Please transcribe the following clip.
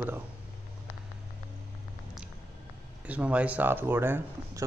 बताओ। इसमें भाई 7 घोड़े हैं जो।